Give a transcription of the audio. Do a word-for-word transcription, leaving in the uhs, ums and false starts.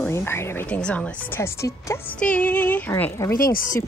All right, everything's on. Let's testy, testy. All right, everything's super.